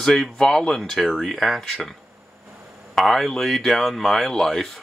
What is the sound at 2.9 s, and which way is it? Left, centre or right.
Speech, centre.